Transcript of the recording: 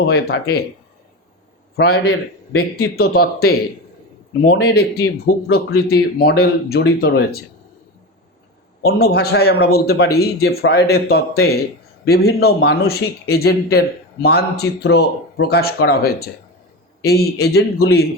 হয়ে থাকে। ফ্রয়েডের ব্যক্তিত্ব তত্ত্বে মনের একটি ভূপ্রকৃতি মডেল জড়িত রয়েছে। অন্য ভাষায় আমরা বলতে পারি যে ফ্রয়েডের তত্ত্বে বিভিন্ন মানসিক এজেন্টের মানচিত্র প্রকাশ করা হয়েছে। এই এজেন্টগুলি